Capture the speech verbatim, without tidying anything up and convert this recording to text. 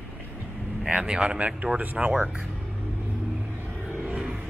And the automatic door does not work.